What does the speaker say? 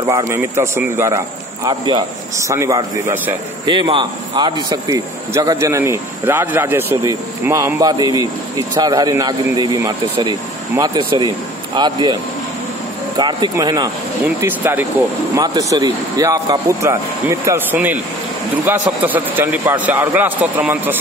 दरबार में मित्तल सुनील द्वारा आद्य शनिवार दिवस है। हे माँ आदिशक्ति जगत जननी राज राजेश्वरी माँ अम्बा देवी इच्छाधारी नागिन देवी मातेश्वरी मातेश्वरी आद्य कार्तिक महीना 29 तारीख को मातेश्वरी यह आपका पुत्र मित्तल सुनील दुर्गा सप्तशती चंडी पाठ से अर्गला स्तोत्र मंत्र।